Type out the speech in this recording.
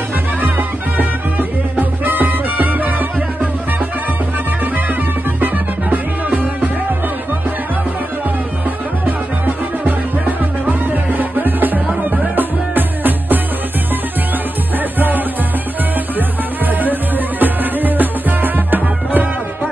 Y en auténtico estilo ranchero, Caminos Rancheros, donde andan las cámaras de Caminos Rancheros, levanten el sombrero, queramos ver, hombre. Eso, se hacen presentes, bienvenidos a todas las.